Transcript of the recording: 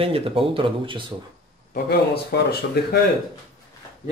Где-то 1,5-2 часов. Пока у нас фарш отдыхает,